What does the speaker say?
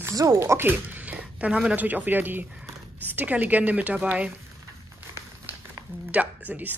So, okay. Dann haben wir natürlich auch wieder die Sticker-Legende mit dabei. Da sind die.